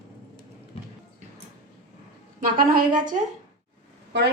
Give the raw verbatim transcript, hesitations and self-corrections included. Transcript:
মাখানো হয়ে গেছে। কড়াই।